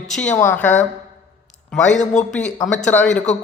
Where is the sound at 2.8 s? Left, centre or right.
Centre.